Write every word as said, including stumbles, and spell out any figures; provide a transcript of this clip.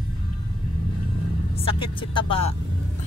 Sakit si taba.